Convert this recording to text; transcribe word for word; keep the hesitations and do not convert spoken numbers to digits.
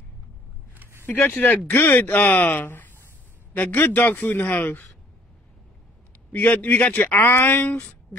We got you that good, uh, that good dog food in the house. We got, we got your Iams.